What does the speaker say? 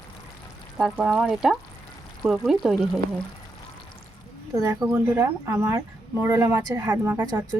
তারপর আমার এটা পুরোপুরি তৈরি হয়ে যাবে। তো দেখো বন্ধুরা, আমার মোরলা মাছের হাত মাখা চচ্চড়ি।